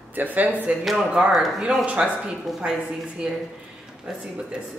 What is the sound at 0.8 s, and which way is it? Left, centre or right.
Speech, centre.